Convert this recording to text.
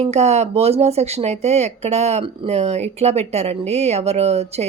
ఇంకా భోజనాల సెక్షన్ అయితే ఎక్కడ ఇట్లా పెట్టారండి. ఎవరు.